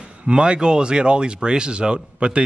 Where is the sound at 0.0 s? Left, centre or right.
Right.